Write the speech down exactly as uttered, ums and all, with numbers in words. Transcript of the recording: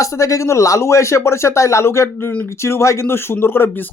রাস্তা থেকে কিন্তু লালু এসে পড়েছে, তাই লালুকে উম, চিরু ভাই কিন্তু সুন্দর করে বিস্কুট।